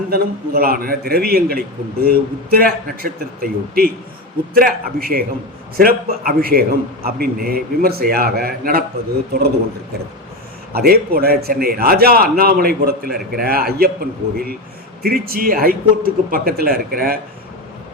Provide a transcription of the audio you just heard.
சந்தனம் முதலான திரவியங்களை கொண்டு உத்திர நட்சத்திரத்தையொட்டி உத்திர அபிஷேகம், சிறப்பு அபிஷேகம் அப்படின்னு விமர்சையாக நடப்பது தொடர்ந்து கொண்டிருக்கிறது. அதே போல சென்னை ராஜா அண்ணாமலைபுரத்தில் இருக்கிற ஐயப்பன் கோவில், திருச்சி ஹைகோர்ட்டுக்கு பக்கத்தில் இருக்கிற